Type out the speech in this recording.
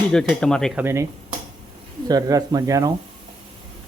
દીધો છે તમારે રેખાબેને સરસ મજાનો.